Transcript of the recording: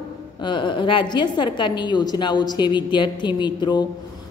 રાજ્ય સરકારની યોજનાઓ છે વિદ્યાર્થી મિત્રો.